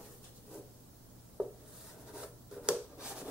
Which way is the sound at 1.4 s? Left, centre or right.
Centre.